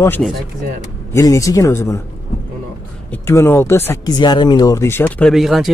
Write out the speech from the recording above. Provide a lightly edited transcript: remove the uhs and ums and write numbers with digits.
Mashinangiz? 8,5. Yili necha ekan o'zi buni? 16. 2016, 8,5 ming dollar deyishyapti. Пробег i qancha?